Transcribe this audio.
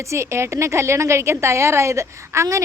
ഏട്ടനെ കല്യാണം കഴിക്കാൻ തയ്യാറായത്. അങ്ങനെ.